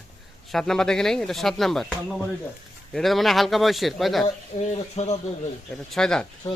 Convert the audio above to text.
7 number দেখে নেই, এটা 7 নাম্বার। 7 নম্বর এটা। এটা মানে হালকা বয়সের, কয় দাঁত? এটা 6 দাঁত ভাই। এটা 6 দাঁত। 6।